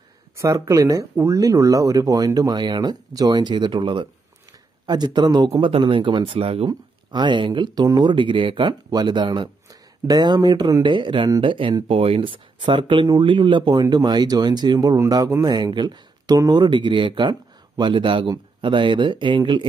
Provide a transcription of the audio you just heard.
സർക്കിളിന് ഉള്ളിലുള്ള ഒരു പോയിന്റുമായാണ് ജോയിൻ ചെയ്തിട്ടുള്ളത്. ആ ചിത്രം നോക്കുമ്പോൾ തന്നെ നിങ്ങൾക്ക് മനസ്സിലാകും ആ ആംഗിൾ 90 ഡിഗ്രിയേക്കാൾ വലുതാണ്. ഡയാമീറ്ററിന്റെ രണ്ട് എൻഡ് പോയിന്റ്സ് സർക്കിളിനുള്ളിലുള്ള പോയിന്റുമായി ജോയിൻ ചെയ്യുമ്പോൾ ഉണ്ടാകുന്ന ആംഗിൾ 90 ഡിഗ്രിയേക്കാൾ വലുതാകും. അതായത് ആംഗിൾ.